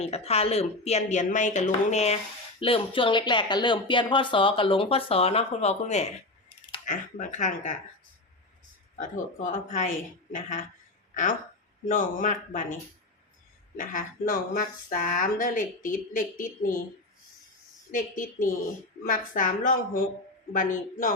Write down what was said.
แต่ถ้าเริ่มเปลี่ยนเดือนใหม่ก็ลงแน่ เริ่มช่วงแรกๆก็เริ่มเปลี่ยนพศก็ลงพศเนาะคุณพ่อคุณแม่ อ่ะบางครั้งก็ ขอโทษขออภัยนะคะ เอาน้องมักบัดนี้ นะคะน้องมัก3เด้อเลขติดเลขติดนี่ เลขติดนี่มัก3ร่อง6บัดนี้น้อง